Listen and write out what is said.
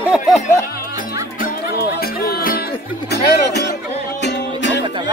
Pero.